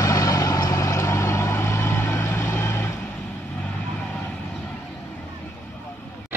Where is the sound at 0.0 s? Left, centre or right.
Left.